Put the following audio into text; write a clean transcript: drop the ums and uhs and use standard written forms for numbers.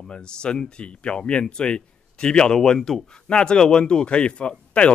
我们身体表面最体表的温度，那这个温度可以带走。